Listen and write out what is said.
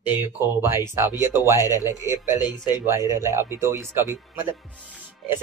देखो भाई साहब ये तो वायरल है, ये पहले ही से वायरल है, अभी तो इसका भी मतलब ऐसे।